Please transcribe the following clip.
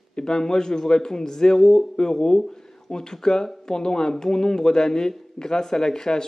Eh bien moi je vais vous répondre 0 €, en tout cas pendant un bon nombre d'années grâce à la création.